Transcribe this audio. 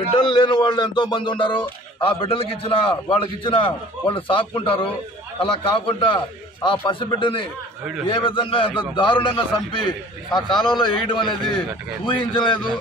బిడ్డలు లేని వాళ్ళు ఎంతో మంది ఉన్నారు. ఆ బిడ్డలకి ఇచ్చిన వాళ్ళకి ఇచ్చిన వాళ్ళు సాక్కుంటారు. అలా కాకుండా ఆ పసిబిడ్డని ఏ విధంగా ఎంత దారుణంగా చంపి ఆ కాలువలో వేయడం అనేది ఊహించలేదు.